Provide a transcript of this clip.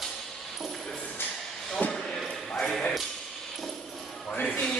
This is mighty heavy. 180.